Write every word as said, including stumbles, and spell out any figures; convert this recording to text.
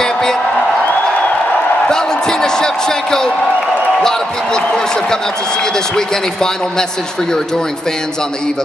Champion, Valentina Shevchenko. A lot of people, of course, have come out to see you this week. Any final message for your adoring fans on the eve of